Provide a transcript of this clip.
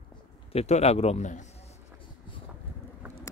Территория огромная.